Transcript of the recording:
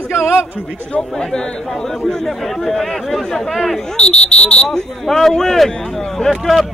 Go up. 2 weeks ago. Far wing. Back up.